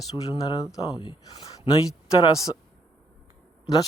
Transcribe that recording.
Służył narodowi. No i teraz.